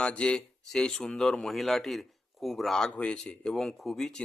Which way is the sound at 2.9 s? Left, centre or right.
Centre.